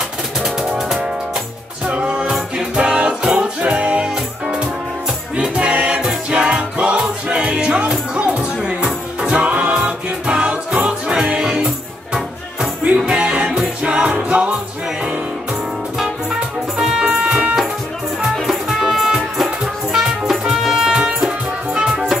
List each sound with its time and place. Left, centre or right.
0.4 s music: centre
1.9 s music: right
4.1 s music: centre
16.3 s music: centre
18.4 s music: centre